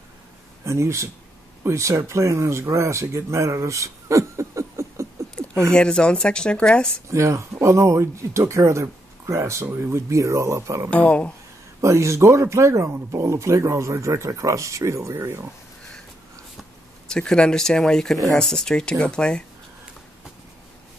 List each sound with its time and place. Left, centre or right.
0.7 s speech: right
5.6 s speech: centre
7.1 s speech: right
10.9 s speech: centre
11.8 s speech: right
17.1 s speech: centre